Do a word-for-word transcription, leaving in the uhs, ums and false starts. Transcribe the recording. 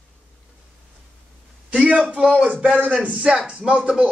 Deal flow is better than sex. Multiple.